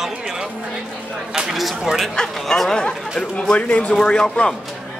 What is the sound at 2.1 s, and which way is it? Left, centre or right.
Speech, centre.